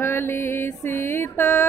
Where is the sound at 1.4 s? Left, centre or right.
Left.